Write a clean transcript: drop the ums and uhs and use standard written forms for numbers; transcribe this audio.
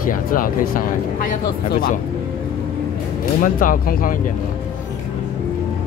至少可以上来，还不错。我们找空旷一点的。